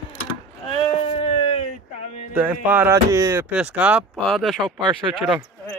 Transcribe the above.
Eita, menino. Tem que parar de pescar pra deixar o parceiro tirar.